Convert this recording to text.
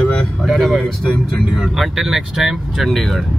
Until next time Chandigarh. Until next time Chandigarh.